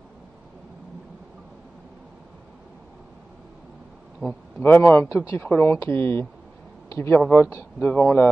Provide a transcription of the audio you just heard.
Donc, vraiment un tout petit frelon qui virevolte devant